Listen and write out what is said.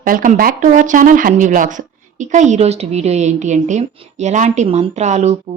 Welcome back to our channel Hanvi vlogs. ఇక ఈరోజు video ఏంటి అంటే, ఎలాంటి మంత్రాలు,